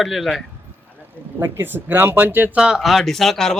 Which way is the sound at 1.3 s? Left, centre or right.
Right.